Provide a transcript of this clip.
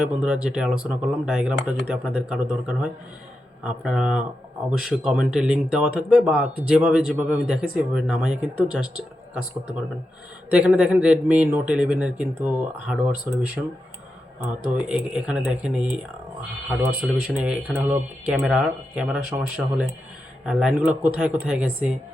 বন্ধুরা, যেটা আলোচনা করলাম, ডায়াগ্রামটা যদি আপনাদের কারো দরকার হয় আপনারা অবশ্যই কমেন্টে লিঙ্ক দেওয়া থাকবে, বা যেভাবে যেভাবে আমি দেখেছি এভাবে নামাইয়ে কিন্তু জাস্ট কাজ করতে পারবেন। তো এখানে দেখেন রেডমি নোট 11-এর কিন্তু হার্ডওয়্যার সলিউশন। তো এখানে দেখেন এই হার্ডওয়্যার সলিউশনে এখানে হলো ক্যামেরার সমস্যা হলে লাইনগুলো কোথায় কোথায় গেছে।